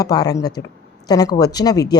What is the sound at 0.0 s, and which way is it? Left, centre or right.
A woman's voice, centre.